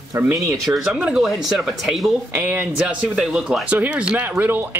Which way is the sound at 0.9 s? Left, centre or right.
Centre.